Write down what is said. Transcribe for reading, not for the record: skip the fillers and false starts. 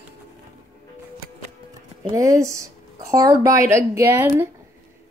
It is Carbide again.